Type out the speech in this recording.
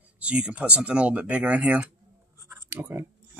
So you can put something a little bit bigger in here. Okay.